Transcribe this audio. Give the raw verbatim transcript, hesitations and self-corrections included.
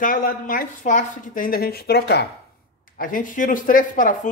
Cá é o lado mais fácil que tem da gente trocar. A gente tira os três parafusos.